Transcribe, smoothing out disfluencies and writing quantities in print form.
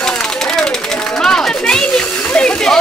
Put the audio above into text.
There we go. The baby's sleeping.